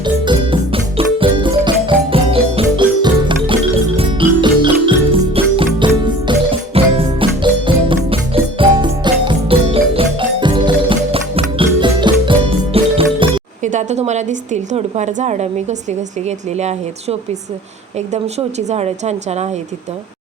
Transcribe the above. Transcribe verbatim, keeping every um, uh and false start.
इथं आता तुम्हाला दिसतील थोडीफार झाडं मी कसली कसली घेतलेली आहेत. शोपीस एकदम शोची झाडं छान छान आहेत इथं.